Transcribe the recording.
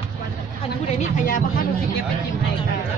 อันผู้ใดมีขยะบ่คะหนูสิเก็บไปกินให้ค่ะ